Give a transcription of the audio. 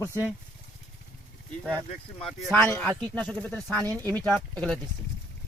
করছি। সান আর কীটনাশকের ভিতরে সানিন, ইমিটাফ এগুলো দিচ্ছি।